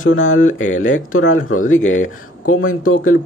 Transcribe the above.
Nacional Electoral. Rodríguez comentó que el